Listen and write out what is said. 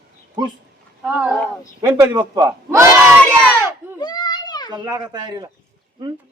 खुश? गणपती बाप्पा. चल, लागा तयारीला.